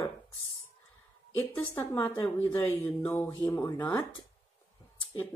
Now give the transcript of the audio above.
It does not matter whether you know him or not. It